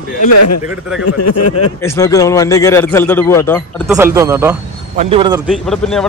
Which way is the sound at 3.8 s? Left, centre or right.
Centre.